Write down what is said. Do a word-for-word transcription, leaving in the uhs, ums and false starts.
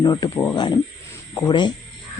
മുന്നോട്ട് പോകാനും കൂടെ.